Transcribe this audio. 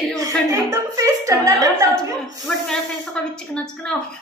एकदम फेस ठंडा ठंडा हो गया। बट मेरा फेस तो कभी चिकना चिकना हो गया।